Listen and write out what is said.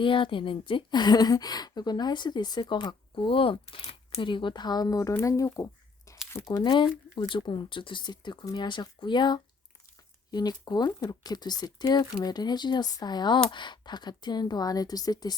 해야 되는지 요거는 할 수도 있을 것 같고, 그리고 다음으로는 요거는 우주공주 두 세트 구매하셨고요. 유니콘 이렇게 두 세트 구매를 해주셨어요. 다 같은 도안에 두 세트.